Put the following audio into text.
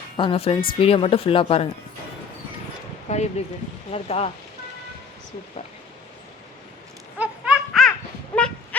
வாங்க friends, video மட்டும் ஃபுல்லாக பாருங்கள். காய் எப்படி இருக்குது? நல்லா இருக்கா? சூப்பர்.